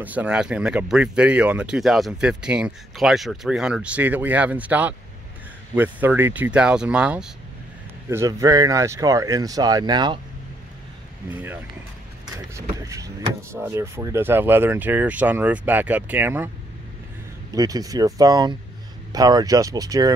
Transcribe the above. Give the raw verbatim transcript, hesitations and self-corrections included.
Center asked me to make a brief video on the two thousand fifteen Chrysler three hundred C that we have in stock with thirty-two thousand miles. It is a very nice car inside and out. Let me uh, take some pictures of the inside there for you. It does have leather interior, sunroof, backup camera, Bluetooth for your phone, power adjustable steering.